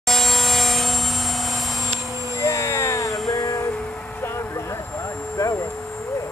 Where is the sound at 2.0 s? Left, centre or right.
Right.